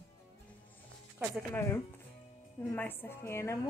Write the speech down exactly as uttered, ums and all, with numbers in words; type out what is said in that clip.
Guys, look at my room. My stuffed animal.